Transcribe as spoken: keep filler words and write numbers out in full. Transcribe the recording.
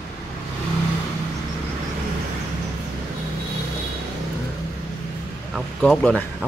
Ốc cốt đồ nè, ốc.